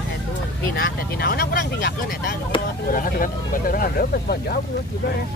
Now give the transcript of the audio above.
Itu pindah teh tina naon kurang tinggalkeun eta. Urang kan berarti orang ada pas jauh beres.